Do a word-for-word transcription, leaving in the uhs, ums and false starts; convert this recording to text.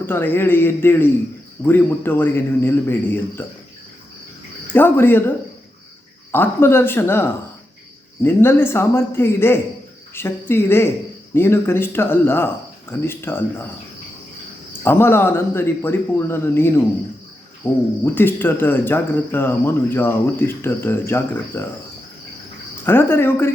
ಕೊಡ್ತಾರೆ, ಏಳಿ ಎದ್ದೇಳಿ, ಗುರಿ ಮುಟ್ಟುವವರೆಗೆ ನೀವು ನಿಲ್ಲಬೇಡಿ ಅಂತ. ಯಾವ ಗುರಿ ಅದು? ಆತ್ಮದರ್ಶನ. ನಿನ್ನಲ್ಲಿ ಸಾಮರ್ಥ್ಯ ಇದೆ, ಶಕ್ತಿ ಇದೆ, ನೀನು ಕನಿಷ್ಠ ಅಲ್ಲ, ಕನಿಷ್ಠ ಅಲ್ಲ. ಅಮಲಾನಂದದಿ ಪರಿಪೂರ್ಣನು ನೀನು. ಓ ಉತ್ತಿಷ್ಠತ ಜಾಗೃತ ಮನುಜ, ಉತ್ತಿಷ್ಠತ ಜಾಗೃತ. ಅದೇ ಥರ ಯುವಕರಿಗೆ.